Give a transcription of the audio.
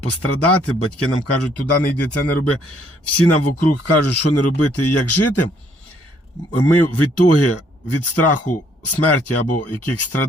Пострадати, батьки нам кажуть, туди не йди, це не роби. Всі нам вокруг кажуть, що не робити і як жити. Ми в итоге від страху смерті або якихось.